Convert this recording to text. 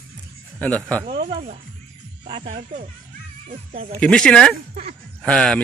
খা। কি মিষ্টি না? হ্যাঁ।